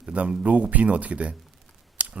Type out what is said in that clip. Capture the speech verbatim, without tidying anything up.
그 다음 로그 B는 어떻게 돼?